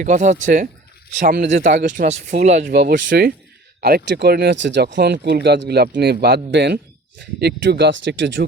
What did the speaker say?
কথা হচ্ছে, সামনে যেহেতু আগস্ট মাস ফুল আসবে অবশ্যই। আরেকটি করণীয় হচ্ছে, যখন কুল গাছগুলো আপনি বাঁধবেন, একটু গাছটা একটু ঝুঁকি।